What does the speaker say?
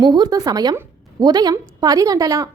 ముహూర్త సమయం ఉదయం 10 గంటల.